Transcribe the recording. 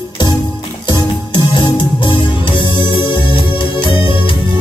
(no speech)